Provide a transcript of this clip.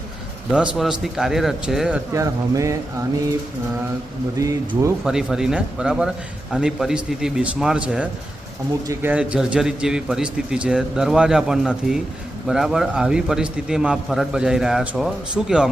10 વર્ષથી કાર્યરત છે. અત્યારે અમે આની બધી જોયું ફરી ફરીને, બરાબર. આની પરિસ્થિતિ બિસ્માર છે. અમુક જગ્યાએ જર્જરિત જેવી પરિસ્થિતિ છે, દરવાજા પણ નથી, બરાબર. આવી પરિસ્થિતિમાં આપ ફરજ બજાવી રહ્યા છો, શું કહેવા?